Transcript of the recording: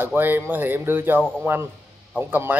Của em thì em đưa cho ông anh, ông cầm máy.